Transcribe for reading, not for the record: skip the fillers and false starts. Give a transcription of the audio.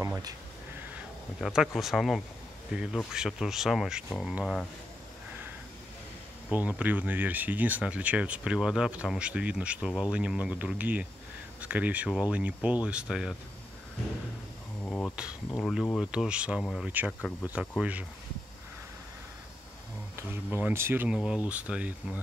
Ломать. А так в основном передок все то же самое, что на полноприводной версии. Единственное, отличаются привода, потому что видно, что валы немного другие. Скорее всего, валы не полые стоят. Вот. Ну, рулевое то же самое, рычаг как бы такой же. Вот, уже балансир на валу стоит, на.